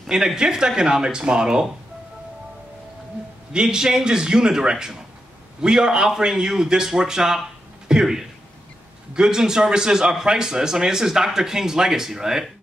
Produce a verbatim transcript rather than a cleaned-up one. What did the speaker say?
In a gift economics model, the exchange is unidirectional. We are offering you this workshop, period. Goods and services are priceless. I mean, this is Doctor King's legacy, right?